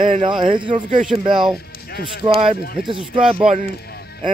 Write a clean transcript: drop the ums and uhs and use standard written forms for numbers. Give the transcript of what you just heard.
And hit the notification bell, subscribe, hit the subscribe button.